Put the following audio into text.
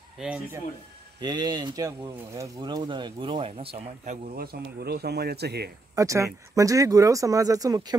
हे यांच्या गुरव आहे ना समाज, ह्या गुरव समाजाचं हे आहे. अच्छा, म्हणजे हे गुरव समाजाचं मुख्य.